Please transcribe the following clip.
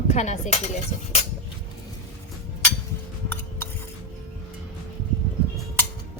મખાના શેકી લેશું.